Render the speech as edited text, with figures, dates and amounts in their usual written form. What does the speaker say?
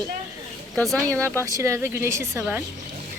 Gazanyalar bahçelerde güneşi seven.